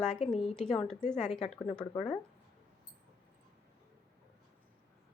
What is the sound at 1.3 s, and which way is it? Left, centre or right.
Speech, left.